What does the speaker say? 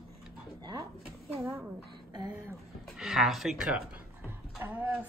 That? Yeah, that one. Oh. Half a cup. Oh.